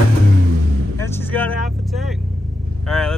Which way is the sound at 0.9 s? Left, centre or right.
Centre.